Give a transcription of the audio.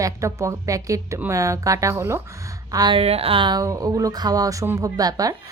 একটা প্যাকেট কাটা হলো, আর ওগুলো খাওয়া অসম্ভব ব্যাপার।